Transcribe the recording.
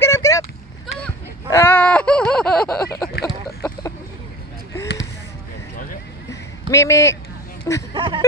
Get up, get up. Oh. Meet me.